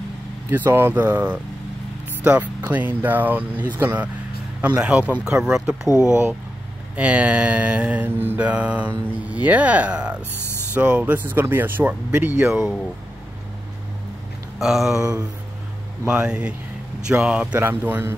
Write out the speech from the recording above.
Gets all the stuff cleaned out, and I'm gonna help him cover up the pool. And yeah, so this is gonna be a short video of my job that I'm doing.